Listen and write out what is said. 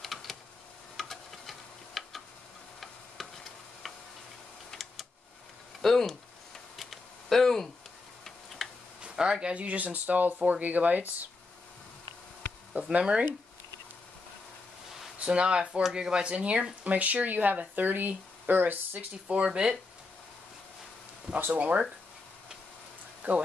Boom. Boom. Alright guys, you just installed 4 gigabytes of memory. So now I have 4 gigabytes in here. Make sure you have a 30 or a 64-bit. Also won't work. Go